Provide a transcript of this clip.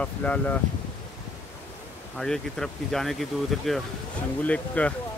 फिलहाल आगे की तरफ की जाने की तो उधर के छांगू लेक।